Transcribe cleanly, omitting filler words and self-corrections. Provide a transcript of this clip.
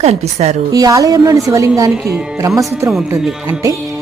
కనిపిస్తారు. ఈ ఆలయంలోని శివలింగానికి బ్రహ్మసూత్రం ఉంటుంది. అంటే